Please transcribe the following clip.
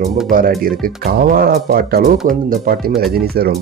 ரொம்ப பாராட்டியிருக்கு. காவாலா பாட்டு அளவுக்கு வந்து இந்த பாட்டையுமே ரஜினி சார் ரொம்ப